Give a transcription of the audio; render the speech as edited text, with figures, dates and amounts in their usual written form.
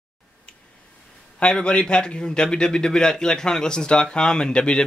Hi everybody, Patrick here from www.electroniclessons.com and